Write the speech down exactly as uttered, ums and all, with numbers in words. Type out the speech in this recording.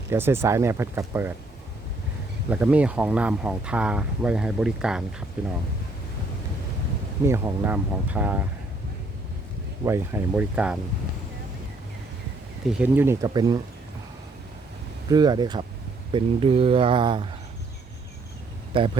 เดี๋ยวสายๆเนี่ยเพิ่นก็เปิด แล้วก็มีห้องน้ำห้องทาไว้ให้บริการครับพี่น้อง มีห้องน้ำห้องทาไว้ให้บริการ ที่เห็นอยู่นี่ก็เป็นเรือเด้ครับ เป็นเรือ แต่เพิ่น